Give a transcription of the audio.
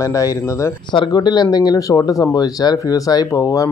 ആയിരുന്നത്. സർക്യൂട്ടിൽ എന്തെങ്കിലും ഷോർട്ട് സംഭവിച്ചാൽ ഫ്യൂസായി പോകാൻ.